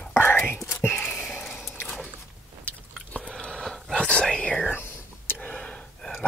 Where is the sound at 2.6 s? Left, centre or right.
Left.